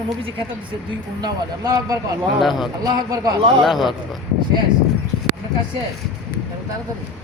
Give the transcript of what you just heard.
নবীজি খেতাব দিছে দুই উন্নাওয়ালে। আল্লাহু আকবার কর। আল্লাহু আকবার। আল্লাহু আকবার কর। আল্লাহু আকবার। শেষ, আপনার কাজ শেষ। তাড়াতাড়ি।